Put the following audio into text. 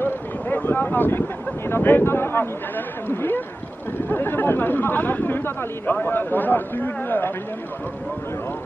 Nee, dat doen we niet. Dat is een moment, maar anders moet dat alleen.